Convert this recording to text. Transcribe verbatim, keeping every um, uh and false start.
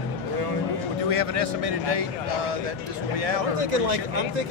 You know what I mean? Do we have an estimated date uh, that this will be out? I'm thinking like I'm thinking.